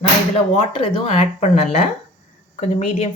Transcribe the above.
நான் இதில் வாட்டர் எதுவும் ஆட் பண்ணலை. கொஞ்சம் மீடியம்.